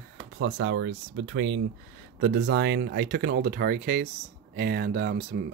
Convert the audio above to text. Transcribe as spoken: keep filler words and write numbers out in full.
Plus hours between the design. I took an old Atari case and um, some.